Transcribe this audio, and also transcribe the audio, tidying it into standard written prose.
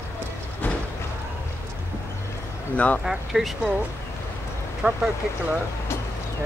No. Too small. Troppo piccolo.